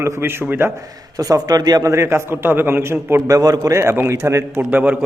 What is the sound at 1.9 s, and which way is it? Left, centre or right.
A man's voice, right.